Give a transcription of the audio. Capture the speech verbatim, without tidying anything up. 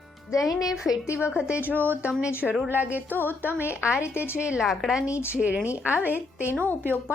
દહીંને ફેટતી વખતે જો તમને જરૂર લાગે તો તમે આ રીતે જે લાકડાની ઝેરણી આવે તેનો ઉપયોગ પણ.